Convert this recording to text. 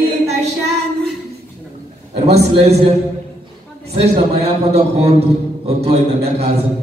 Tashana. A irmã Silésia, 6 da manhã, quando eu acordo, eu estou aí na minha casa.